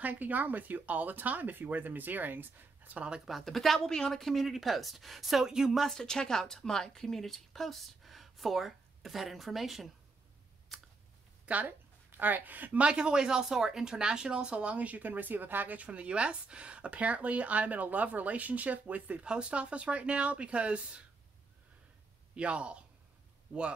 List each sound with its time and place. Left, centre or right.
0.0 s speech: right
3.3 s speech: centre
5.8 s speech: centre
10.7 s a sound: centre
11.4 s speech: right
22.3 s speech: right